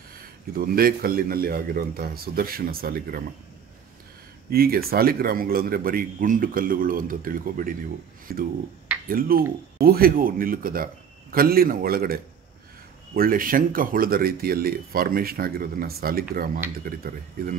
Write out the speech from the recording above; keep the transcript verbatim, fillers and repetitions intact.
ಇದು ಒಂದೇ ಕಲ್ಲಿನಲ್ಲಿ ಆಗಿರುವಂತಹ ಸುದರ್ಶನ ಸಾಲಿಗ್ರಾಮ. ಹೀಗೆ ಸಾಲಿಗ್ರಾಮಗಳು ಅಂದರೆ ಬರೀ ಗುಂಡು ಕಲ್ಲುಗಳು ಅಂತ ತಿಳ್ಕೊಬೇಡಿ ನೀವು. ಇದು ಎಲ್ಲೂ ಊಹೆಗೂ ನಿಲುಕದ ಕಲ್ಲಿನ ಒಳಗಡೆ ಒಳ್ಳೆ ಶಂಖ ಹೊಳೆದ ರೀತಿಯಲ್ಲಿ ಫಾರ್ಮೇಷನ್ ಆಗಿರೋದನ್ನು ಸಾಲಿಗ್ರಾಮ ಅಂತ ಕರೀತಾರೆ. ಇದನ್ನು.